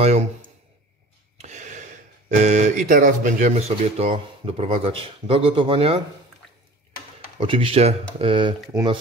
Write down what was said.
I teraz będziemy sobie to doprowadzać do gotowania. Oczywiście u nas